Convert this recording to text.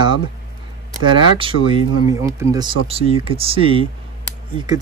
That actually, let me open this up so you could see. You could